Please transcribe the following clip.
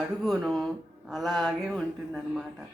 అడుగును అలాగే ఉంటుందన్నమాట.